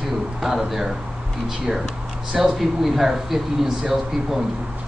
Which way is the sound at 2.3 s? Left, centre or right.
Centre.